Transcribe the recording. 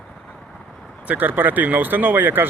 Це корпоративна установа, яка